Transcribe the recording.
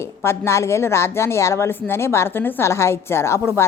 14 ఏళ్ళు రాజ్యాన్ని ఏలవలసిందని భరతునికి సలహా ఇచ్చారు. అప్పుడు.